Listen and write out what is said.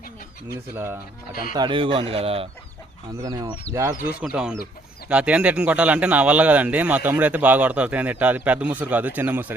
ఇంగ్లీష్లా అటంతా అడవిగా ఉంది కదా, అందుకనే జాగ్రత్త చూసుకుంటా ఉండు. ఆ తేనె తిట్టని కొట్టాలంటే నా వల్ల కదండి, మా తమ్ముడు అయితే బాగా కొడతాడు తేనె తిట్ట. అది పెద్ద ముసురు కాదు, చిన్న ముసురు.